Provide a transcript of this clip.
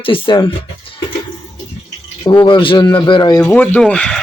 Вова вже набирає воду.